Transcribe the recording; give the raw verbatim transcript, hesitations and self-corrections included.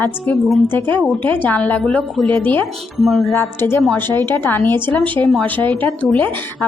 আজকে ঘুম থেকে উঠে জানলাগুলো খুলে দিয়ে রাত্রে যে মশারিটা টানিয়েছিলাম সেই মশারিটা তুলে।